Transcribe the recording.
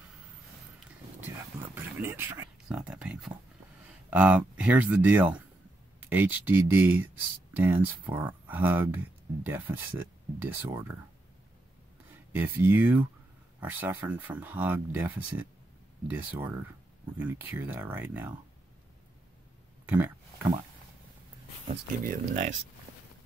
Do have a little bit of an itch, right? It's not that painful. Here's the deal. HDD stands for Hug Deficit Disorder. If you are suffering from hug deficit disorder, we're going to cure that right now. Come here. Come on. Let's give you a nice